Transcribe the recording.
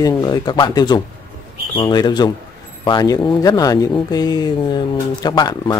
các bạn tiêu dùng và người tiêu dùng, và nhất là những cái các bạn mà.